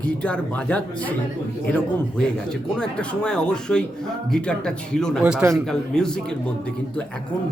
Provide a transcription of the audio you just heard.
Guitar বাজাচ্ছে এরকম হয়ে গেছে। কোনো একটা সময় অবশ্যই গিটারটা ছিল না ক্লাসিক্যাল মিউজিকের মধ্যে, কিন্তু এখন।